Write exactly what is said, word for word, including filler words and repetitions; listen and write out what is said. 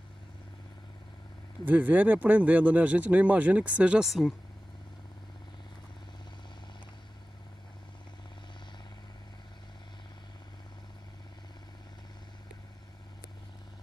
Vivendo e aprendendo, né? A gente não imagina que seja assim.